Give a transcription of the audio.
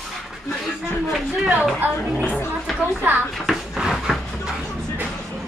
Jsem modrou, ale když se na to kouká.